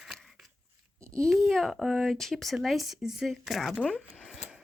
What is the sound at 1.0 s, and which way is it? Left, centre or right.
Babbling, right.